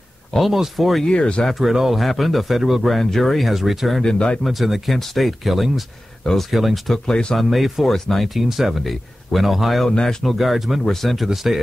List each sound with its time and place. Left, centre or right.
0.5 s speech: centre
1.0 s speech: left
1.5 s speech: centre
3.4 s speech: centre
4.0 s speech: left
4.5 s speech: centre
7.1 s speech: left
7.3 s speech: centre
7.9 s speech: centre
8.3 s speech: centre
11.2 s speech: centre